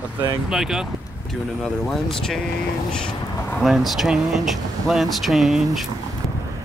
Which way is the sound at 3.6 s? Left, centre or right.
Centre.